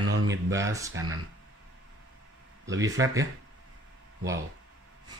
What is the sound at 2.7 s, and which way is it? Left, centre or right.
Speech, centre.